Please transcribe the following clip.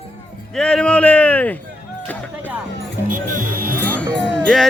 जय हरी माऊली, जय.